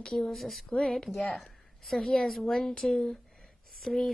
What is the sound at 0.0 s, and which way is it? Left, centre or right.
Speech, centre.